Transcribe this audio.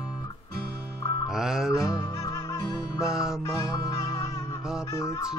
I love my mama and papa too.